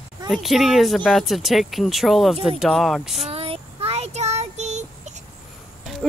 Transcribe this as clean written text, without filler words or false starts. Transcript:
The kitty is about to take control of the dogs. Hi, doggy.